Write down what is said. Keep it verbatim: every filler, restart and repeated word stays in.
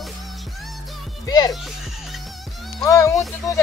Pier. Mă, unde te duci?